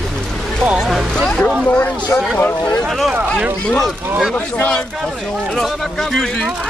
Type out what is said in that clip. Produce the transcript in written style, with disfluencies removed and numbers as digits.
Good morning, Sir Paul. Hello. Hello. Excuse me.